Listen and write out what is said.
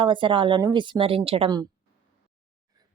అవసరాలను విస్మరించడం.